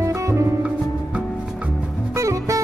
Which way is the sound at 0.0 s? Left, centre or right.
Right.